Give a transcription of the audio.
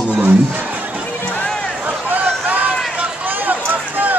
Alone.